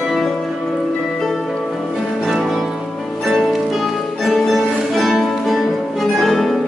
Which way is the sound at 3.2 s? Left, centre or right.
Centre.